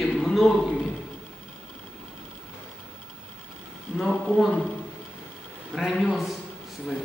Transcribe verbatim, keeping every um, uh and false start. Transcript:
Многими. Но он пронес свой.